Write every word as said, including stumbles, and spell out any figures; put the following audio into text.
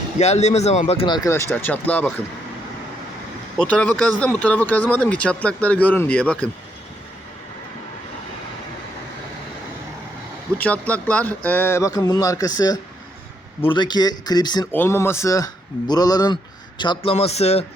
Geldiğimiz zaman bakın arkadaşlar, çatlağa bakın. O tarafı kazıdım, bu tarafı kazımadım ki çatlakları görün diye bakın. Bu çatlaklar, e, bakın bunun arkası, buradaki klipsin olmaması, buraların çatlaması.